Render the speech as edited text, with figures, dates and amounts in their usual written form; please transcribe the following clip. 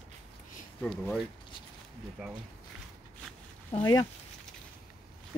Go to the right. Get that one. Oh, yeah.